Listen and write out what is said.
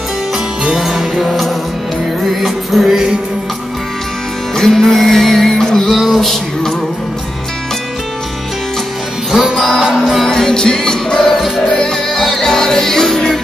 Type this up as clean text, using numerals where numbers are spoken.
Then I got married pretty, and man was all she wrote. And for my 19th birthday, I got a Union.